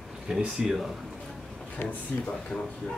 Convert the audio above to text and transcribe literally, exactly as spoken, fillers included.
Can you see or not? Can see but cannot hear.